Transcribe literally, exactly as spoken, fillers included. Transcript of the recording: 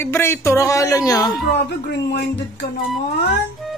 Vibrator, akala niya. Oh, grabe, green-minded ka naman.